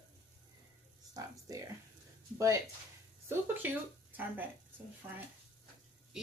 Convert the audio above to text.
Stops there. But super cute. Turn back to the front.